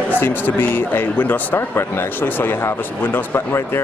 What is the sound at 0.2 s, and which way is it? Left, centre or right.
Speech, left.